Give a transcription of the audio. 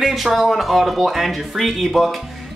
Day trial on Audible and your free ebook.